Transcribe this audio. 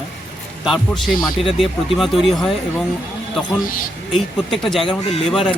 তারপর সেই মাটিটা দিয়ে প্রতিমা তৈরি হয় এবং তখন এই প্রত্যেকটা জায়গার মধ্যে লেবার আর।